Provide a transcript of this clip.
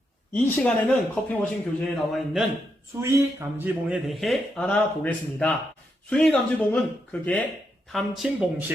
이 시간에는 커피머신 교재에 나와 있는 수위 감지봉에 대해 알아보겠습니다. 수위 감지봉은 크게 탐침봉식,